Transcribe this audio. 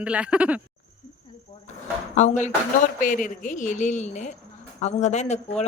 அவங்களுக்கு இன்னொரு பேர் இருக்குது, எழில்னு. அவங்க தான் இந்த கோலம்.